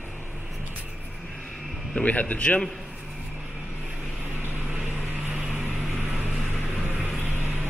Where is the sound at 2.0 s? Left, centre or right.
Left.